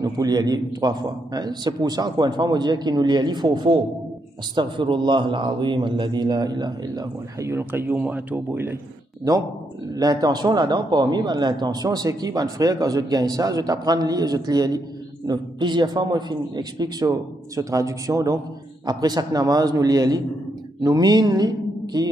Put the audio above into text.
Nou pou lir li trwa fwa. Hein? Se pou sa, ankor enn fwa, mo dir ki nou lir li for for. أستغفر الله العظيم الذي لا إله إلا هو الحي القيوم وأتوب إليه. Donk, lintansion ladan, parmi bann lintansion, se ki bann frer, kan zot gagn sa, zot aprann li e zot lir li. Donk, plizier fwa, mo finn explik so tradiksion. Donk, apre sak namaz, nou lir li. Nou mean li ki